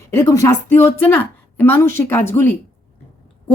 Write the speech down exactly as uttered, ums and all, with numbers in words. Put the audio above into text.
এরকম শাস্তি হচ্ছে না, মানুষ সে কাজগুলি।